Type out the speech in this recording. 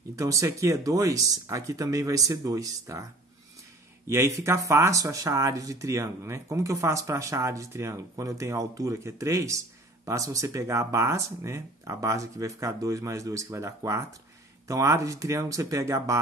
Então, se aqui é 2, aqui também vai ser 2, tá? E aí fica fácil achar a área de triângulo, né? Como que eu faço para achar a área de triângulo? Quando eu tenho a altura que é 3, basta você pegar a base, né? A base aqui vai ficar 2 mais 2, que vai dar 4. Então, a área de triângulo, você pega a